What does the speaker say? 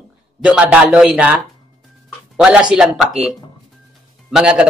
Dumadaloy na wala silang paki. Mga